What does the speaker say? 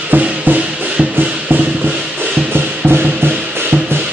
(no speech)